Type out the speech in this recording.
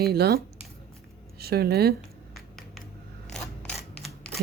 Şöyle.